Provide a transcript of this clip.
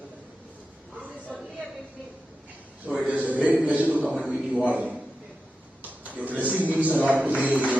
This is only a beginning. So it is a great pleasure to come and meet you all. Your blessing means a lot to me.